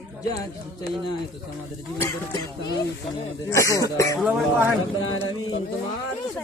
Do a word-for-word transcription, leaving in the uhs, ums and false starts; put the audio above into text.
যা কিছু চাই না এত আমাদের জীবন দরকার তাও তুমি আমাদের দাও। রব্বুল আলামিন তোমার।